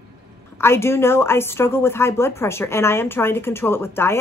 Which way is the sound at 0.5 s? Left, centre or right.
Centre.